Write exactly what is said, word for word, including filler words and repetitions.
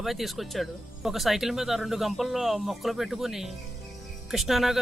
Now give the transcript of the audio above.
బాబాయ్ తీసుకొచ్చాడు. ఒక సైకిల్ మీద రెండు గంపల్లో మొక్కలు పెట్టుకుని కృష్ణానగర్.